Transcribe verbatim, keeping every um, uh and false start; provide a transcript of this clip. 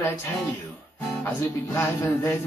I tell you? I sleep in life and death.